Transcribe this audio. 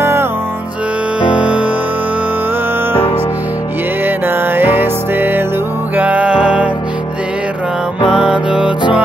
Us. Llena este lugar, derramando tu